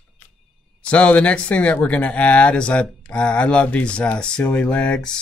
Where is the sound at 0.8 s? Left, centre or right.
Centre.